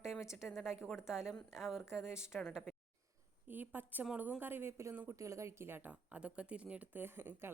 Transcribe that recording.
വെച്ചിട്ട് എന്തുണ്ടാക്കി കൊടുത്താലും അവർക്കത് ഇഷ്ടമാണ് കേട്ടോ. ഈ പച്ചമുളകും കറിവേപ്പിലൊന്നും കുട്ടികൾ കഴിക്കില്ല കേട്ടോ. അതൊക്കെ തിരിഞ്ഞെടുത്ത്.